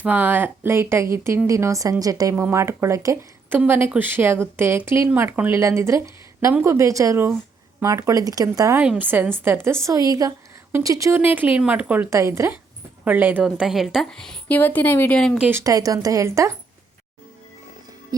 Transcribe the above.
ಅಥವಾ ಲೈಟಾಗಿ ತಿಂಡಿನೋ ಸಂಜೆ ಟೈಮು ಮಾಡ್ಕೊಳ್ಳೋಕ್ಕೆ ತುಂಬಾ ಖುಷಿಯಾಗುತ್ತೆ. ಕ್ಲೀನ್ ಮಾಡ್ಕೊಳ್ಳಿಲ್ಲ ಅಂದಿದ್ರೆ ನಮಗೂ ಬೇಜಾರು, ಮಾಡ್ಕೊಳ್ಳೋದಕ್ಕೆ ಒಂಥರ ಹಿಂಸೆ ಅನಿಸ್ತಾ ಇರುತ್ತೆ. ಸೊ ಈಗ ಒಂಚೂರೇ ಕ್ಲೀನ್ ಮಾಡ್ಕೊಳ್ತಾ ಇದ್ದರೆ ಒಳ್ಳೆಯದು ಅಂತ ಹೇಳ್ತಾ, ಇವತ್ತಿನ ವಿಡಿಯೋ ನಿಮಗೆ ಇಷ್ಟ ಆಯಿತು ಅಂತ ಹೇಳ್ತಾ.